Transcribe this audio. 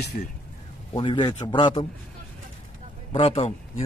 Он является братом, братом не.